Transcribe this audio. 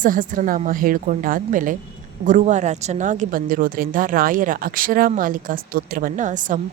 ಸಹಸ್ರನಾಮ ಹೇಳ್ಕೊಂಡಾದ್ಮೇಲೆ ಗುರುವಾರ ಚೆನ್ನಾಗಿ ಬಂದಿರೋದ್ರಿಂದ ರಾಯರ ಅಕ್ಷರ ಮಾಲಿಕಾ ಸ್ತೋತ್ರವನ್ನು.